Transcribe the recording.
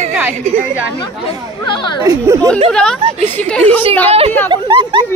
বন্ধুরা, ইশিকা।